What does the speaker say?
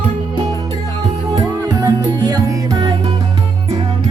คนมันเกี่ยวไป